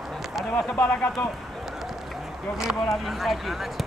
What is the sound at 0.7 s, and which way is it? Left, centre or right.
Speech, left.